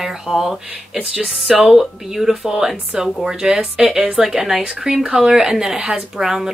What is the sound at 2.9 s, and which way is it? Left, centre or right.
Speech, right.